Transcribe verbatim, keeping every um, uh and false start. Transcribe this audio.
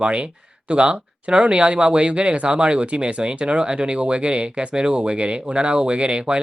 ပါတယ်။သူကကျွန်တော်တို့နွေရာသီမှာဝယ်ယူခဲ့တဲ့ကစားသမားတွေကိုကြည့်မယ်ဆိုရင်ကျွန်တော်တို့အန်တိုနီကိုဝယ်ခဲ့တယ်၊ကက်စမဲရိုကိုဝယ်ခဲ့တယ်၊အိုနာနာကိုဝယ်ခဲ့တယ်၊ဟွိုင်